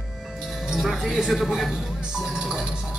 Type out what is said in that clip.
Так, если это будет.